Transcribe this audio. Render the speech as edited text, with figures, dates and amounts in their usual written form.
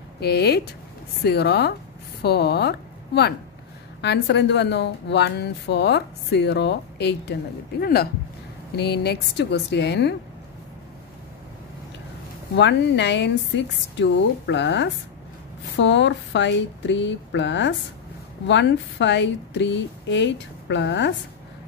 8 0 4 1. Answer എന്ത് വന്നു? 1408 എന്ന് കിട്ടി, കണ്ടോ? ഇനി next question, 1962 plus 453 plus 1538 plus.